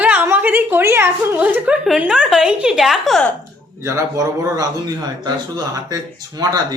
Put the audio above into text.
আমাকে দিয়ে করিয়ে এখন বলছে খুব সুন্দর হয়েছে, দেখো। যারা বড় বড় রাঁধুনি হয় তারা শুধু হাতের ছোঁয়াটা দিয়ে।